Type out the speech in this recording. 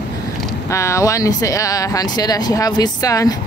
One is and said that she have his son.